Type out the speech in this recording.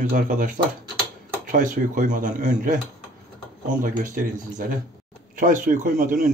Arkadaşlar. Çay suyu koymadan önce onu da göstereyim sizlere. Çay suyu koymadan önce.